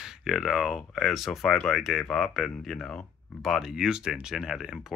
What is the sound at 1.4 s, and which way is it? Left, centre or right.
Speech, centre.